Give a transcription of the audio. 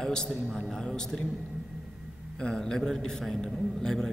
Iostream አለ። Iostream library defined ነው። Library.